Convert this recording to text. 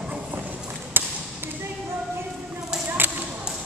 You think little kids would know what doctors are?